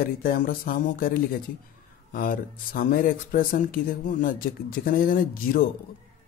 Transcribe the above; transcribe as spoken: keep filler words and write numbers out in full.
তাই আমরা সাম ও ক্যারি লিখেছি। আর সামের এক্সপ্রেশন কি দেখবো না, যেখানে যেখানে জিরো।